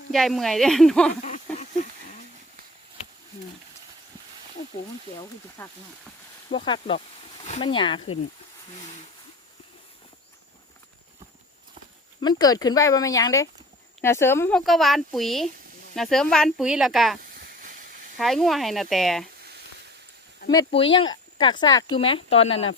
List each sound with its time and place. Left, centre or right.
0.1 s a woman's voice: centre
1.2 s a sound: left
5.6 s speech: centre
6.5 s speech: left
12.2 s a woman's voice: centre
17.3 s a sound: right
18.2 s a woman's voice: centre
20.5 s speech: centre